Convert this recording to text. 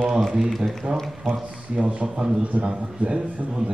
Rebecca Potts hier aus Schopfheim, dritter Rang aktuell, 65.